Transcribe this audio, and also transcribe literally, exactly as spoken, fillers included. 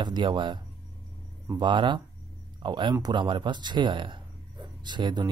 दिया हुआ है बारह और एम पूरा हमारे पास छः आया है, छः दूनी।